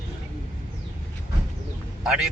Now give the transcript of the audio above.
आणि.